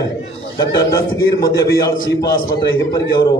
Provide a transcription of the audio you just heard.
Doctor Dastagir Muddebihal ಸೀಪಾ ಆಸ್ಪತ್ರೆ ಹಿಪ್ಪರಗಿ ಅವರು.